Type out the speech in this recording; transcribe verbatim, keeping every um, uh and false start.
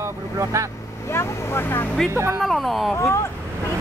Baru Blotak. Ya aku Botak. Itu kenal ono. Oh.